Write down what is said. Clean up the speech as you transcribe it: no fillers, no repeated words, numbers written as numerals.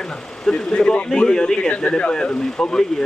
Public hearing घेतलेले पळय तुमी, पब्लीक.